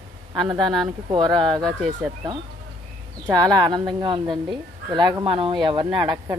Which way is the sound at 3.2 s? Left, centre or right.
Centre.